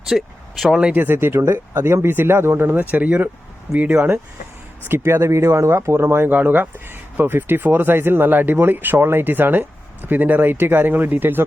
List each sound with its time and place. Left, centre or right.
0.1 s speech: centre
0.9 s speech: right
4.9 s speech: right